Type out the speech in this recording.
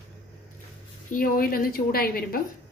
ഈ ഓയിലൊന്ന് ചൂടായി വരുമ്പം